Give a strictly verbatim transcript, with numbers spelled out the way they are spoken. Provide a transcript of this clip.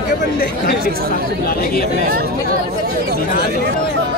साक्षी बुला लेगी अपने दोस्तों को।